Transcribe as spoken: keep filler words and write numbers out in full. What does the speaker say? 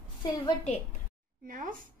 Silver tape. Now